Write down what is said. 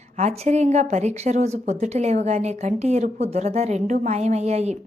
ఆశ్చర్యంగా పరీక్ష రోజు పొద్దుట లేవగానే కంటి ఎరుపు, దురద రెండూ మాయమయ్యాయి.